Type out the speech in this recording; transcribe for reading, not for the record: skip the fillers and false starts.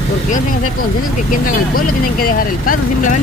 Porque ellos tienen que ser conscientes que aquí entran al pueblo, tienen que dejar el paso, simplemente.